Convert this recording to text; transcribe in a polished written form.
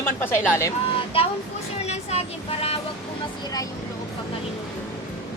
Naman pa sa ilalim? Dahon po sir ng saging para wag po masira yung loob pagka linuto.